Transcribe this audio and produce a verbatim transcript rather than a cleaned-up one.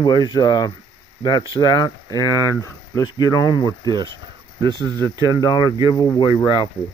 Anyways, uh, that's that, and let's get on with this. This is the ten dollar giveaway raffle.